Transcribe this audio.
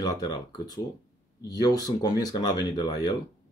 Unilateral Câțu. Eu sunt convins că n-a venit de la el.